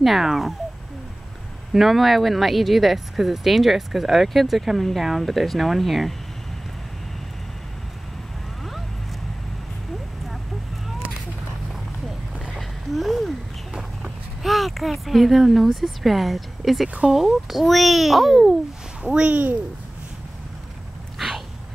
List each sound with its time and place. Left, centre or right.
0.0 s speech: centre
1.7 s speech: centre
12.5 s a sound: centre
13.7 s speech: centre
19.0 s speech: centre